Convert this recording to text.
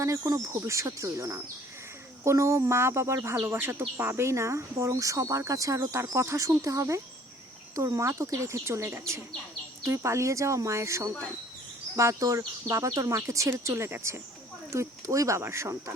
কোনো ভবিষ্যৎ রইল না, কোনো মা বাবার ভালোবাসা তো পাবেই না, বরং সবার কাছে আরও তার কথা শুনতে হবে। তোর মা তোকে রেখে চলে গেছে, তুই পালিয়ে যাওয়া মায়ের সন্তান, বা তোর বাবা তোর মাকে ছেড়ে চলে গেছে, তুই ওই বাবার সন্তান।